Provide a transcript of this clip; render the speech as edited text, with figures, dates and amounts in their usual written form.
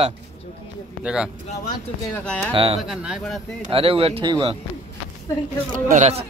देखा। हाँ। अरे वो ठीक हुआ।